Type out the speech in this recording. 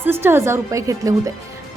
65,000 रुपये घेतले होते.